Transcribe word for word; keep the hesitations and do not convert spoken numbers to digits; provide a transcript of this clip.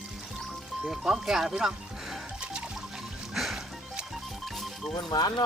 เดี๋ยวของแก่แล้วพี่น้อง ดูมันหวานเนาะ